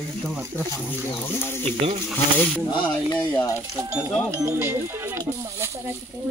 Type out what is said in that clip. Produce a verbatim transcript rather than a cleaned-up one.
एकदम। हाँ।